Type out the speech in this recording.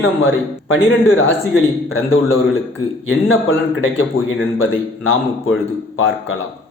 வரை 12 ராசிகளில் பிறந்துள்ளவர்களுக்கு என்ன பலன் கிடைக்கப் போகிறது என்பதை நாம் இப்பொழுது பார்க்கலாம்.